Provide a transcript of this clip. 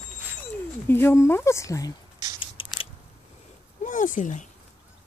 Ja, Mauslein. Mauselein.